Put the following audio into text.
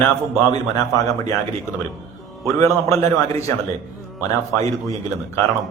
മനാഫും ഭാവിയിൽ മനാഫാകാൻ വേണ്ടി ആഗ്രഹിക്കുന്നവരും ഒരു വേള നമ്മളെല്ലാവരും ആഗ്രഹിച്ചാണല്ലേ മനാഫായിരുന്നു എങ്കിലെന്ന്. കാരണം